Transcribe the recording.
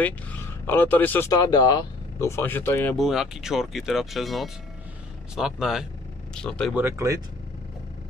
Ale tady se stát dá. Doufám, že tady nebudou nějaký čorky teda přes noc. Snad ne. Snad tady bude klid.